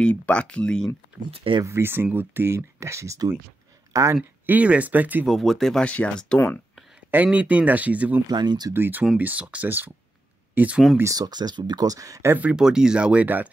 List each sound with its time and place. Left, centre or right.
0.0 s speech: centre
1.6 s speech: right
4.5 s speech: right
5.2 s speech: centre
5.9 s speech: centre
7.2 s speech: centre
8.3 s speech: right
8.7 s speech: right
9.2 s speech: centre
11.1 s speech: right
12.4 s speech: centre